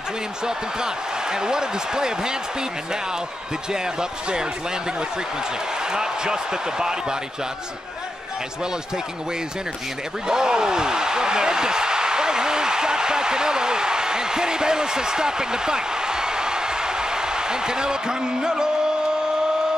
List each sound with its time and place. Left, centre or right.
0.5 s speech: centre
3.7 s speech: centre
5.9 s speech: centre
10.2 s speech: centre